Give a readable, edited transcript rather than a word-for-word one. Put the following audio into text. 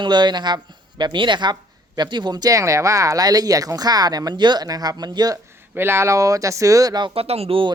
เลยนะครับ แบบนี้แหละครับ แบบที่ผมแจ้งแหละว่ารายละเอียดของค่าเนี่ยมันเยอะนะครับ มันเยอะเวลาเราจะซื้อเราก็ต้องดู